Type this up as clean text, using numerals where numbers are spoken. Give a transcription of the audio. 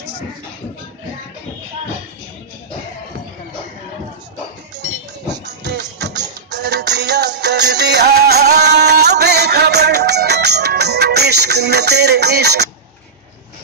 कर दिया, कर दिया बेखबर इश्क ने तेरे इश्क।